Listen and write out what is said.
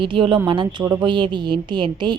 వీడియోలో మనం చూడబోయేది ఏంటి అంటే,